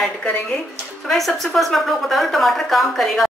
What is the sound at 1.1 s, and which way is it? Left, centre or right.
A woman's voice, centre.